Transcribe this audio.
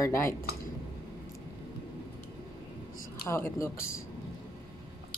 Overnight. So how it looks.